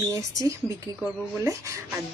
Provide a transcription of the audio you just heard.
নিয়ে এসেছি বিক্রি করব বলে। আর